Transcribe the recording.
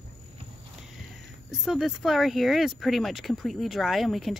So this flower here is pretty much completely dry, and we can